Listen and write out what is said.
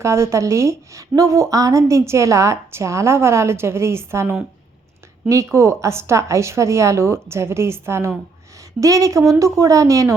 కాదు తల్లి, నువ్వు ఆనందించేలా చాలా వరాలు జవిరి ఇస్తాను. నీకు అష్ట ఐశ్వర్యాలు జవిరి ఇస్తాను. దీనికి ముందు కూడా నేను.